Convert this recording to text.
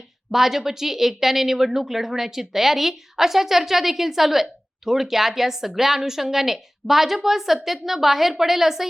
भाजपची एकट्याने निवडणूक लढवण्याची तयारी अशा चर्चा देखील चालू आहेत. थोडक्यात या सगळ्या अनुषंगाने भाजप सत्तेतनं बाहेर पडेल असंही.